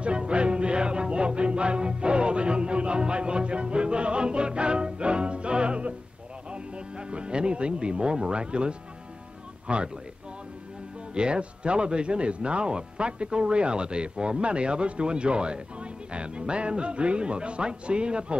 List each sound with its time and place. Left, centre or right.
0.0 s music: right
6.5 s speech: right
11.1 s speech: right